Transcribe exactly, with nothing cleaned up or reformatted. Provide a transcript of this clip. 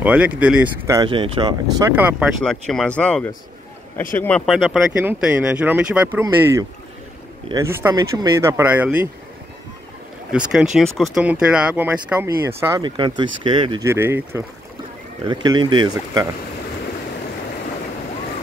Olha que delícia que tá, gente, ó. Só aquela parte lá que tinha umas algas. Aí chega uma parte da praia que não tem, né? Geralmente vai pro meio. E é justamente o meio da praia ali. E os cantinhos costumam ter a água mais calminha, sabe? Canto esquerdo e direito. Olha que lindeza que tá.